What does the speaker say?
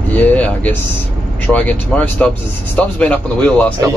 Yeah, I guess try again tomorrow. Stubbs has been up on the wheel the last couple.